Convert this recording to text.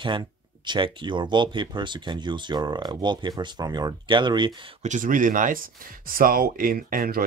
Can check your wallpapers, you can use your wallpapers from your gallery, which is really nice. So in Android